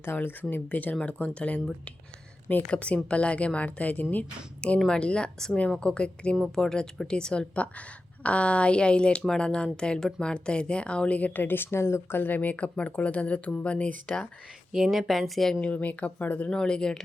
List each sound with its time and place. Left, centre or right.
0.0 s speech: left
0.5 s speech: left
0.9 s a woman's voice: left
2.6 s a woman's voice: left
6.6 s a woman's voice: centre
11.3 s speech: left
14.7 s speech: centre
15.6 s a woman's voice: left
16.5 s speech: centre